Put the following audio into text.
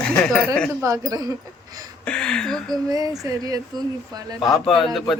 தொடர்ந்து பார்க்குறேன். தூக்கமே சரியா தூங்கி பல பாப்பா வந்து.